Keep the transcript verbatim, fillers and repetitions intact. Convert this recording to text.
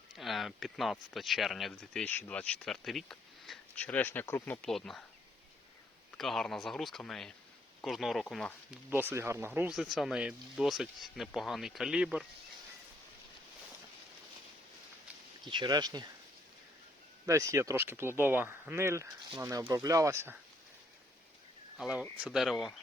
п'ятнадцяте червня дві тисячі двадцять четвертий рік. Черешня крупноплодна. Така гарна загрузка в неї. Кожного року вона досить гарно грузиться, в неї досить непоганий калібр. Такі черешні. Десь є трошки плодова гниль, вона не оброблялася. Але це дерево.